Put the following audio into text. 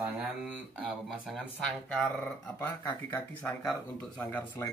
Pemasangan sangkar apa kaki-kaki sangkar untuk sangkar slide.